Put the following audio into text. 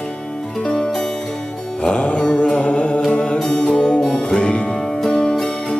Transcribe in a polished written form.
I ride an old train.